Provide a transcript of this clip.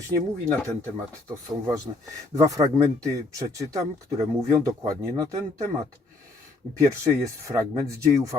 Mówi na ten temat. To są ważne. Dwa fragmenty przeczytam, które mówią dokładnie na ten temat. Pierwszy jest fragment z Dziejów.